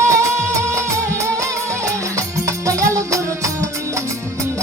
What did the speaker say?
দয়াল গুরু তুমি।